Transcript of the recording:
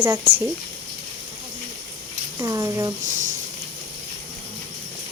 যাচ্ছি। আর।